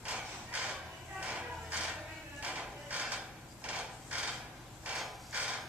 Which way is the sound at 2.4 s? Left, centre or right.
Centre.